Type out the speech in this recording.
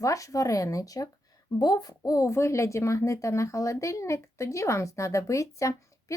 Ваш вареничок був у вигляді магнита на холодильник, тоді вам знадобиться.